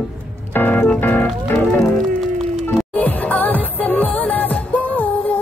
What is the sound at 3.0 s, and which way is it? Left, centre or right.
Music, left.